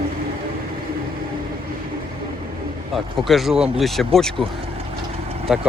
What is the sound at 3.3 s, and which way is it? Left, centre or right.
Speech, centre.